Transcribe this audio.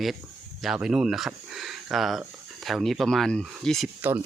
มตร ยาวไปนู่นนะครับก็แถวนี้ประมาณ 20 ต้น